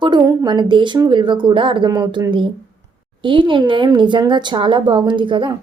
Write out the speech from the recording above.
అప్పుడు మన దేశం విలువ కూడా అర్థమవుతుంది. ఈ నిర్ణయం నిజంగా చాలా బాగుంది కదా.